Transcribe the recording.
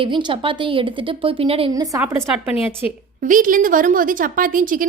கிரேவியும் சப்பாத்தியும் எடுத்துட்டு போய் பின்னாடி நின்று சாப்பிட ஸ்டார்ட் பண்ணியாச்சு. வீட்டிலேருந்து வரும்போது சப்பாத்தியும் சிக்கன்.